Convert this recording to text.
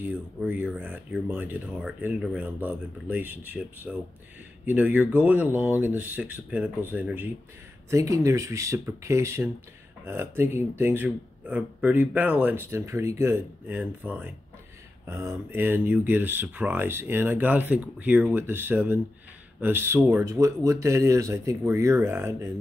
You, where you're at, your mind and heart, in and around love and relationships. So, you know, you're going along in the Six of Pentacles energy, thinking there's reciprocation, thinking things are pretty balanced and pretty good and fine. And you get a surprise. And I got to think here with the Seven of Swords, what that is, I think where you're at, and